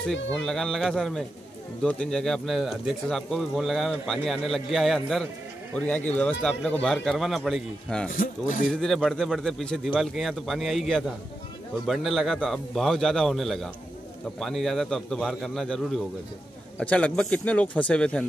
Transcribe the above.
से फोन लगाने लगा सर मैं, 2-3 जगह अपने अध्यक्ष साहब को भी फोन लगाया, पानी आने लग गया है अंदर और यहाँ की व्यवस्था अपने को बाहर करवाना पड़ेगी। हाँ। तो वो धीरे धीरे बढ़ते बढ़ते पीछे दीवार के यहाँ तो पानी आ ही गया था और बढ़ने लगा, तो अब बहाव ज़्यादा होने लगा, तो पानी ज़्यादा, तो अब तो बाहर करना जरूरी हो गए थे। अच्छा, लगभग कितने लोग फंसे हुए थे अंदर?